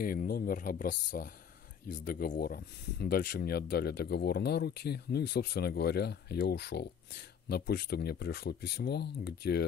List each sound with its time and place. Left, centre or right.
0.0 s speech: left